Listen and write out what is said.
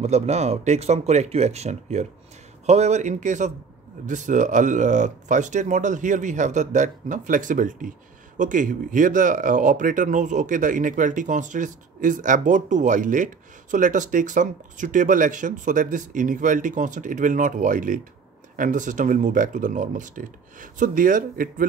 Take some corrective action here. However, in case of this five state model, here we have that flexibility. Okay, here the operator knows, okay, the inequality constraint is about to violate, so let us take some suitable action so that this inequality constant, it will not violate and the system will move back to the normal state. So there it will